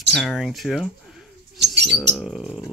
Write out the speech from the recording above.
Powering to. So